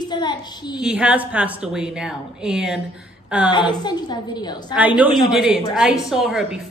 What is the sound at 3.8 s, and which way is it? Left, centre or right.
Speech, centre.